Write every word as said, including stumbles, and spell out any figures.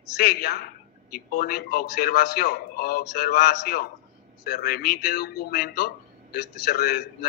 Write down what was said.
Sellan y ponen observación, observación. Se remite documento, este, se re,